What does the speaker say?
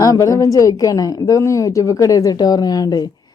ഇവിടെ ഇപ്പം ചോദിക്കാണ്, ഇതൊന്ന് യൂട്യൂബിൽ ഇടരുതിട്ടോ പറഞ്ഞാണ്ടേ.